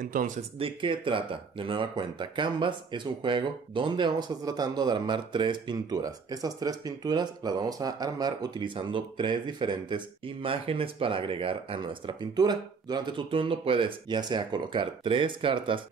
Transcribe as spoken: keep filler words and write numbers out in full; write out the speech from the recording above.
Entonces, ¿de qué trata? De nueva cuenta, Canvas es un juego donde vamos a estar tratando de armar tres pinturas. Estas tres pinturas las vamos a armar utilizando tres diferentes imágenes para agregar a nuestra pintura. Durante tu turno puedes ya sea colocar tres cartas.